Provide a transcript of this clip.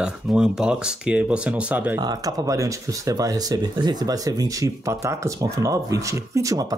No unbox, que aí você não sabe a capa variante que você vai receber. Mas vai ser 20 patacas, ponto 9, 20, 21.